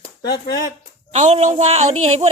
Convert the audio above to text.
แป๊กแป๊ก เอาหลวงพ่อเอาดีให้ผู้